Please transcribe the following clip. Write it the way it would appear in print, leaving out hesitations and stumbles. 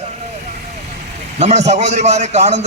നമ്മുടെ സഹോദരിമാരെ കാണുന്നത്.